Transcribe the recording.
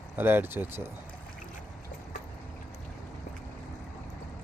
വല അടിച്ചു വെച്ചത്.